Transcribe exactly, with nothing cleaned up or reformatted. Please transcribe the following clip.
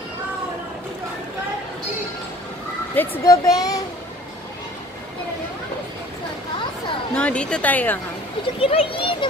Let's go, Ben. No, dito tayo. Yo quiero ir.